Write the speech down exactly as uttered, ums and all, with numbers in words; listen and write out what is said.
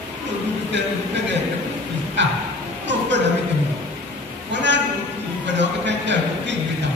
Na obi bi sɛ obi pɛ dɛ ɛmo fi a na ɔfɛ dɛm nyim no wɔn ado nyimpa dɛ ɔkeka kyerɛ no king ne ka.